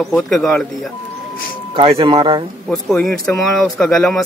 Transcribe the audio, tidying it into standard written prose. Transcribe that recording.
खोद के गाड़ दिया। काय से मारा है? उसको ईंट से मारा, उसका गला।